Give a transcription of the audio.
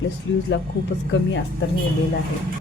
आपल्या स्लीव्जला खूपच कमी अस्तर राहिलेलं आहे.